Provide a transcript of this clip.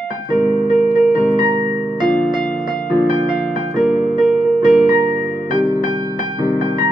(no speech)